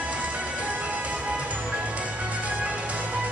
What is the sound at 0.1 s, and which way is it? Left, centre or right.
Music, right.